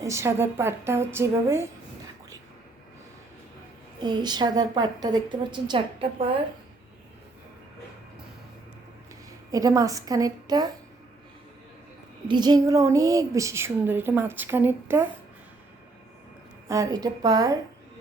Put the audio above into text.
এই সাদার পাড়টা হচ্ছে এভাবে, এই সাদার পাড়টা দেখতে পাচ্ছেন, চারটা পাড়। এটা মাঝখানেরটা, ডিজাইনগুলো অনেক বেশি সুন্দর। এটা মাঝখানেরটা আর এটা পাড়।